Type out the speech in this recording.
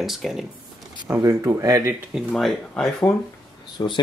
Scanning. I'm going to add it in my iPhone. So